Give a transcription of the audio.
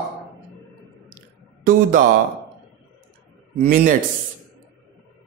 To the minutes.